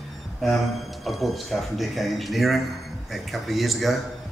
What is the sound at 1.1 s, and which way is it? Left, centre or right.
Speech, centre.